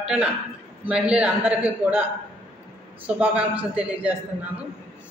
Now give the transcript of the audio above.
పట్టణ మహిళలందరికీ కూడా శుభాకాంక్షలు తెలియజేస్తున్నాను.